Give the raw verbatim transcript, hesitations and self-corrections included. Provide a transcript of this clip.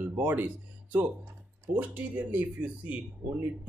Bodies. So posteriorly, if you see, only